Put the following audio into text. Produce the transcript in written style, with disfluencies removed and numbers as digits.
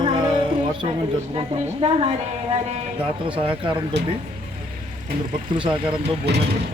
వార్షికోత్సవం జరుపుకుంటున్నాము. దాతల సహకారంతో, కొందరు భక్తుల సహకారంతో భోజనాలు.